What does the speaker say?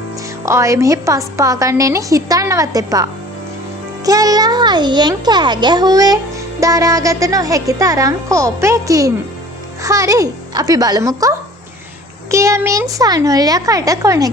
ආයෙ මෙහෙ පස් පා ගන්න එන්න හිතන්නවත් එපා. කෙල්ලා හයියෙන් කෑ ගැහුවේ දරාගත නොහැකි තරම් කෝපයකින්. හරි, අපි බලමුකෝ. කියමින් සනුල්යා කට කොන.